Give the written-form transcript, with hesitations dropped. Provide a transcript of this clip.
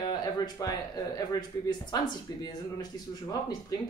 Average BBs 20 BB sind und euch die Solution überhaupt nicht bringt.